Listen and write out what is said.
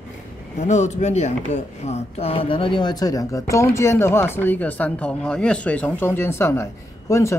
然后这边两个啊，然后另外一侧两个，中间的话是一个三通哈，因为水从中间上来，分成。